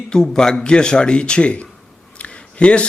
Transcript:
તું ભાગ્યશાળી છે. હે.